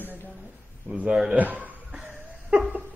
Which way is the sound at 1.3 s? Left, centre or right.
Right.